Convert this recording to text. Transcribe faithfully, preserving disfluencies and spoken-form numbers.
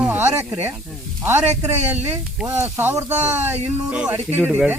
ಆರು ಎಕರೆ ಆರು ಎಕರೆಯಲ್ಲಿ ಸಾವಿರದ ಇನ್ನೂರು ಅಡಿಕೆ ಗಿಡ ಇದೆ.